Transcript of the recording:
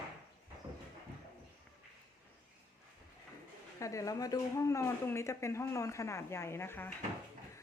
ค่ะเดี๋ยวเรามาดูห้องนอนตรงนี้จะเป็นห้องนอนขนาดใหญ่นะคะ